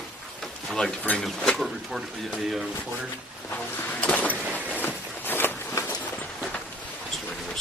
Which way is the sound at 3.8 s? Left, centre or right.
Centre.